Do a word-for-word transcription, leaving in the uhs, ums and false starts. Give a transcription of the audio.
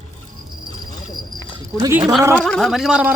മനുഷ്യ മാറ.